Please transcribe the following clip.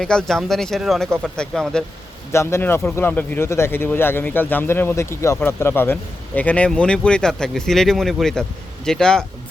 আগামীকাল জামদানি শাড়ির অনেক অফার থাকবে। আমাদের জামদানির অফারগুলো আমরা ভিডিওতে দেখিয়ে দিব যে আগামীকাল জামদানির মধ্যে কী কী অফার আপনারা পাবেন। এখানে মণিপুরি তাঁত থাকবে, সিলেটি মণিপুরি তাঁত, যেটা।